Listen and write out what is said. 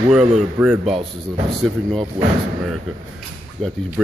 World of the bread bosses of the Pacific Northwest America. We got these bread.